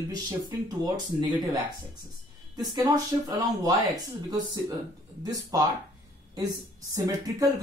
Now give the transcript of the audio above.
Be shifting towards negative x-axis. This cannot shift along y-axis because this part is symmetrical.